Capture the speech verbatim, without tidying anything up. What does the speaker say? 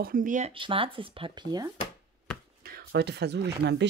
Brauchen wir schwarzes Papier. Heute versuche ich mal ein bisschen.